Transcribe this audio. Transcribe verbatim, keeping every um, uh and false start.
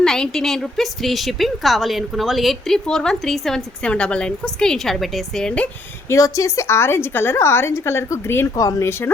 Ninety nine rupees free shipping. కావాలి అనుకున్న వాళ్ళు eight three four one three seven six seven double నైన్కు screen shot పెట్టేసేయండి. ఇది వచ్చేసి orange colour, orange కలర్కు green combination.